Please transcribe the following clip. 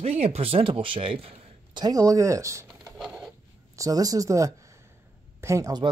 Speaking of presentable shape, take a look at this. So this is the pink, I was about